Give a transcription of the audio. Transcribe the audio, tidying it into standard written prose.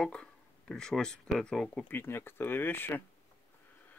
Пришлось для этого купить некоторые вещи.